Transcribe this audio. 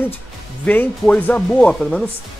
Vem coisa boa, pelo menos.